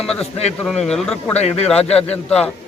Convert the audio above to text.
ಸ್ನೇಹಿತರು ನೀವೆಲ್ಲರೂ ಕೂಡ ಇಡೀ ರಾಜ್ಯಾದ್ಯಂತ.